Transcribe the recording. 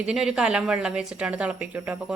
ഇതിനൊരു കലം വെള്ളം വെച്ചിട്ടാണ് തിളപ്പിക്കും കേട്ടോ. അപ്പോൾ.